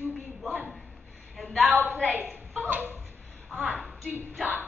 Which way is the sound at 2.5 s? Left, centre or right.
Right.